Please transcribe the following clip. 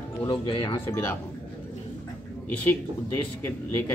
वो लोग जो है यहाँ से विदा हों। इसी उद्देश्य के लेकर।